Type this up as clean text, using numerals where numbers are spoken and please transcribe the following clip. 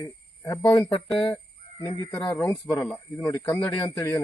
ಹೆಬ್ಬಾವಿನ ಪಟ್ಟೆ ನಿಮ್ಗೆ ಈ ತರ ರೌಂಡ್ಸ್ ಬರಲ್ಲ. ಇದು ನೋಡಿ, ಕನ್ನಡಿ ಅಂತೇಳಿ ಏನು.